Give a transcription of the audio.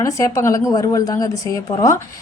சேப்பங்கிழங்கு வறுவல் தாங்க அது செய்ய போகிறோம்.